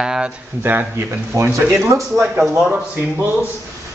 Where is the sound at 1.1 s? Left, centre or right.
Right.